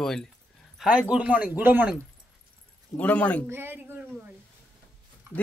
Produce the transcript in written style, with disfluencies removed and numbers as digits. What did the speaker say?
Hi, good morning, good morning, good morning. Very good morning.